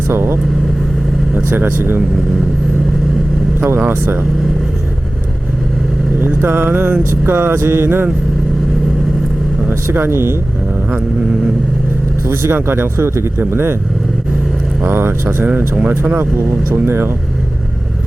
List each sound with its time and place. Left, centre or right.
0.1 s speech: right
1.5 s speech: right
3.8 s speech: right
6.2 s speech: right
9.9 s speech: right
12.3 s speech: right
13.0 s speech: right
13.4 s speech: right
14.8 s speech: right
16.7 s speech: right